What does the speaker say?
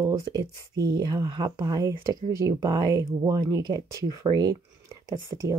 It's the Hot Buy stickers. You buy one, you get two free. That's the deal.